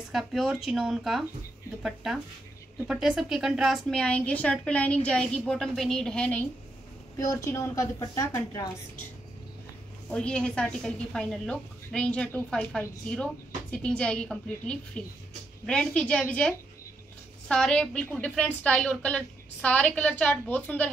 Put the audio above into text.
इसका pure chinon का दुपट्टा, दुपट्टे सबके कंट्रास्ट में आएंगे, शर्ट पे लाइनिंग जाएगी, बॉटम पे नीड है नहीं। प्योर चिनोन का दुपट्टा कंट्रास्ट। और ये है इस आर्टिकल की final look. Range है 2550, शिपिंग जाएगी completely free. Brand थी जय विजय। सारे बिल्कुल डिफरेंट स्टाइल और कलर, सारे कलर चार्ट बहुत सुंदर।